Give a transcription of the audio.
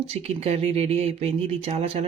Chicken curry ready అయిపోయింది. ఇది చాలా చాలా.